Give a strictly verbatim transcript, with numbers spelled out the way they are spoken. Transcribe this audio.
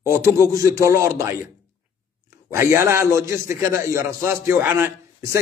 Oo tunka kusii toollo ordaya waxyaalaha logisticada iyo rasaastii waxaana.